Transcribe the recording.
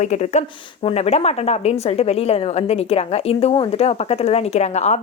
போய்கிட்டு இருக்கு. உன்னை விட மாட்டேன்டா அப்படின்னு சொல்லிட்டு வெளியில வந்து நிற்கிறாங்க. இந்துவும் வந்துட்டு பக்கத்துல தான் நிற்கிறாங்க.